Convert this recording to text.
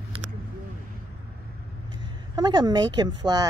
How am I going to make him fly?